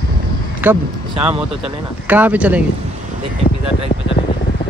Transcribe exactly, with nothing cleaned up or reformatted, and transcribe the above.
कब? शाम हो तो चले ना। कहाँ पे चलेंगे? देखें, पिज़्ज़ा ट्रैक पे चलेंगे।